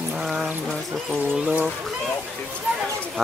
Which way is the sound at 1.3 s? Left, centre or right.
Right.